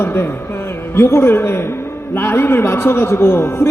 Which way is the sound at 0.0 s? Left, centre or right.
Left.